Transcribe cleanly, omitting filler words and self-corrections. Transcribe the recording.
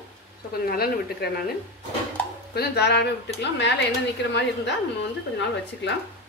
So கொஞ்சம் நல்லெண்ணெய் விட்டுக்கிறேன் நான். கொஞ்சம் தாராளமாக விட்டுக்கலாம். மேலே எண்ணெய் நிற்கிற மாதிரி இருந்தால் நம்ம வந்து கொஞ்ச நாள் வச்சுக்கலாம்.